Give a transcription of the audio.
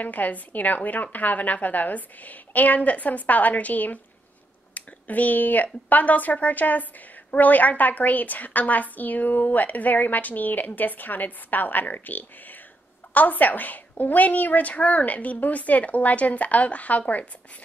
Because, you know, we don't have enough of those, and some spell energy. The bundles for purchase really aren't that great unless you very much need discounted spell energy. Also, when you return the boosted Legends of Hogwarts